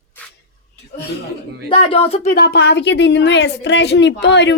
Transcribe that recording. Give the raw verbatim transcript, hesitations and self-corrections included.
ഇതാ ജോസഫ് ഇതാ പാവയ്ക്ക് തിന്നുന്നു. എക്സ്പ്രഷൻ ഇപ്പൊ വരും.